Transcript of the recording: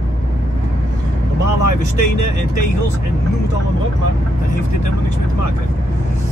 Normaal laaien we stenen en tegels en noem het allemaal maar op, maar daar heeft dit helemaal niks mee te maken.